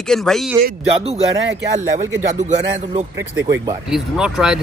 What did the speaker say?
लेकिन भाई ये जादूगर हैं, क्या लेवल के जादूगर हैं, तुम लोग ट्रिक्स देखो एक बार। Please do not try.